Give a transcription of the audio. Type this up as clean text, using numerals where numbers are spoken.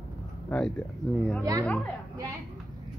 Ay, Dios mío, hermano.